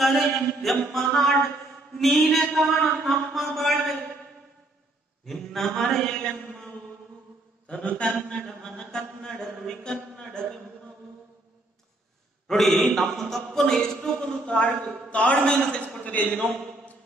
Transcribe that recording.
ಕರೆಯಿಂದೆಮ್ಮ ನಾಳ್ವೆ, ನೀನೆ ಕಾಣ ನಮ್ಮ ಬಾಳ್ವೆ, ನಿನ್ನ ಮರೆಯಲೆಮ್ಮವು, ತನು ಕನ್ನಡ ಮನ ಕನ್ನಡ ನುಡಿ ಕನ್ನಡ ಬೆಮ್ಮವು. ನೋಡಿ, ನಮ್ಮ ತಪ್ಪನ್ನು ಎಷ್ಟೋ ಒಂದು ತಾಳ್ಮೆಯಿಂದ ಸಹಿಸ್ಕೊಳ್ತೀರಿ ನೀನು.